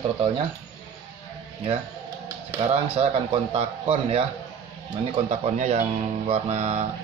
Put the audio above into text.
Throttlenya ya. Sekarang saya akan kontak on ya. Nah, ini kontak onnya yang warna